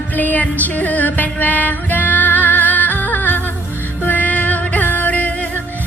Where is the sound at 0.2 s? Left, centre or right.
Left.